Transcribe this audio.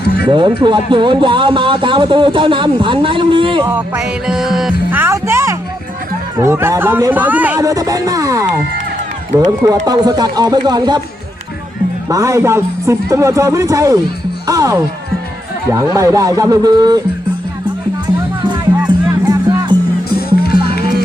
เดินกวดโยนยาวมากลางประตูเจ้านำทันไหมตรงนี้ ออกไปเลย เอาเจ้ หมู่แปดลำเลียงบอลขึ้นมาเดี๋ยวจะเป็นมา เดินขวดต้องสกัดออกไปก่อนครับ มาให้กับ10ตำรวจโทวินิจชัยอ้าว ยังไม่ได้ครับลูกนี้